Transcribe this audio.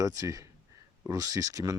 Російськими.